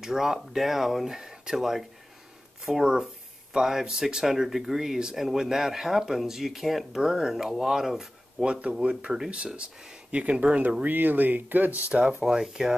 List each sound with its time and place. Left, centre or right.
0.0 s speech: centre
8.5 s speech: centre
10.1 s speech: right
12.2 s speech: centre